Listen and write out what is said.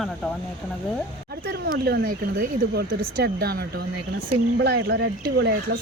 ആണ് കേട്ടോ വന്നേക്കണത്. അടുത്തൊരു മോഡൽ വന്നേക്കണത് ഇതുപോലത്തെ ഒരു സ്റ്റഡാണ് കേട്ടോ വന്നേക്കണത്. സിമ്പിളായിട്ടുള്ള ഒരു അടിപൊളിയായിട്ടുള്ള.